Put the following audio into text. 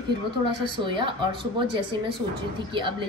फिर वो थोड़ा सा सोया और सुबह जैसे मैं सोच रही थी कि अब ले।